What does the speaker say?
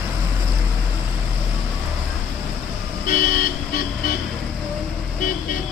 (no speech)